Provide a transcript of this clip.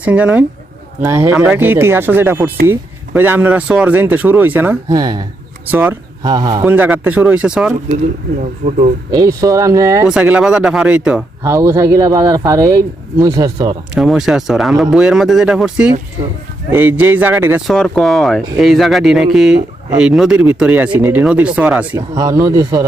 জানোই? না। আমরা কি ইতিহাসও যেটা পড়ছি, ওই যে আপনারা চর জানতে শুরু হয়েছে না? হ্যাঁ। চর। হ্যাঁ হ্যাঁ। কোন জায়গাতে শুরু হয়েছে চর? এই চর আপনি উচাগিলা বাজারটা পার হইতো। হ্যাঁ, উচাগিলা বাজার পার এই মহিষের চর। মহিষার চর। আমরা বইয়ের মধ্যে যেটা পড়ছি, এই যেই জায়গাটি চর কয়, এই জায়গাটি নাকি এই নদীর ভিতরে আছি, এটি নদীর চর আছে। হ্যাঁ, নদীর চর।